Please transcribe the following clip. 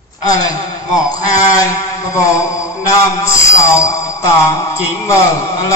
1 2 3 4 5 6 8 9 10.